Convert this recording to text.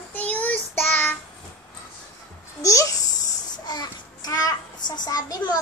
To use this, sasabi mo.